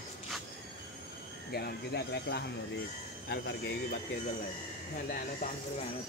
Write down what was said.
গেলাম কিন্তু একলা একলা হামরি আলফার গিয়ে ভাত খেয়ে বেলায়। হ্যাঁ, এনো টান করবে, এনো।